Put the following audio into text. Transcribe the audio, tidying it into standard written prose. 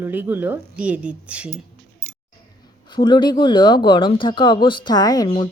ফুলুরিগুলো দিয়ে দিচ্ছি। ফুলুরিগুলো গরম থাকা অবস্থায় এর মধ্যে।